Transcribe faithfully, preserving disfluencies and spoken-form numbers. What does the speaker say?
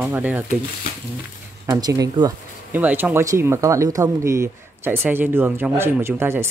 Và đây là kính nằm trên cánh cửa. Như vậy trong quá trình mà các bạn lưu thông thì chạy xe trên đường, trong quá trình mà chúng ta chạy